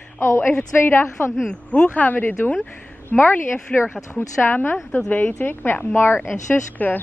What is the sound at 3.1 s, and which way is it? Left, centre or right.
Speech, left.